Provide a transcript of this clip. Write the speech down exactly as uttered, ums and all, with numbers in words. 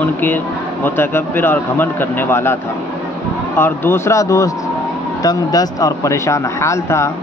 मुनकिर, मुतकब्बिर और घमंड करने वाला था। और दूसरा दोस्त तंग दस्त और परेशान हाल था।